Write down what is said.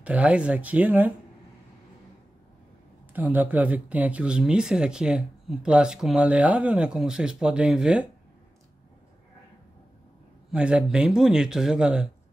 Trás aqui, né? Então dá pra ver que tem aqui os mísseis, aqui é um plástico maleável, né? Como vocês podem ver. Mas é bem bonito, viu, galera?